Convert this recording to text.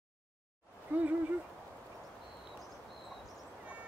Joué, joué, joué.